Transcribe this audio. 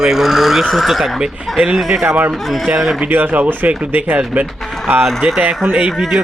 এবং মুরগি সুস্থ থাকবে। এ রিলেটেড আমার চ্যানেলে ভিডিও আছে, অবশ্যই একটু দেখে আসবেন। আর যেটা এখন এই ভিডিও।